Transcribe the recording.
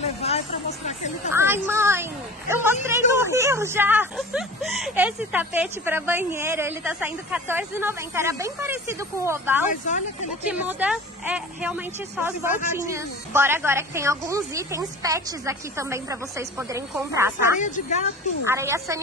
Levar é pra mostrar aquele tapete. Ai, mãe, eu mostrei no Rio já. Esse tapete pra banheiro, ele tá saindo R$14,90. Era bem parecido com o oval. Mas olha que o que muda é realmente só as voltinhas. Bora agora que tem alguns itens pets aqui também pra vocês poderem comprar, tá? Areia de gato. Areia.